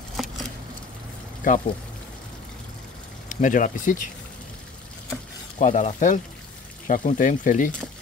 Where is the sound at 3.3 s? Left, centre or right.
Left.